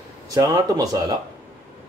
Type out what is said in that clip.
Chaat masala.